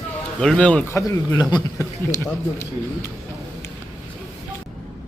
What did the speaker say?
10명을 카드를 긁으려면 땀 좋지.